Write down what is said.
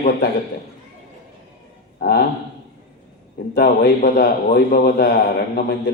ಗೊತ್ತಾಗುತ್ತೆ. ಇಂಥ ವೈಭವದ ರಂಗಮಂದಿರ.